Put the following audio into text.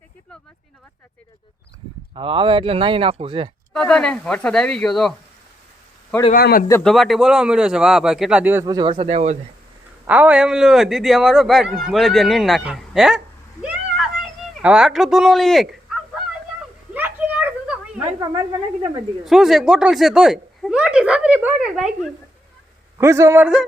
કેટલો મસ્તીનો વરસાદ પડ્યો હતો. હવે આવે એટલે નાઈ નાખવું છે. તો ને વરસાદ આવી ગયો તો થોડી વારમાં ધબધબાટી બોલવા મળ્યો છે. વાહ ભાઈ, કેટલા દિવસ પછી વરસાદ આવ્યો છે. આવો એમ લો દીદી અમારો ભાઈ બળદિયા નીણ નાખે. હે, હવે આટલું તું નો લઈ એક. શું છે, એક બોટલ છે તોય. મોટી જબરી બોટલ બાકી. ખુશ અમારે છે.